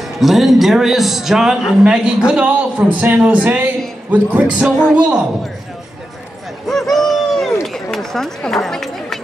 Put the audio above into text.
Lynn, Darius, John, and Maggie Goodall from San Jose with Quicksilver Willow. Well, the sun's coming out.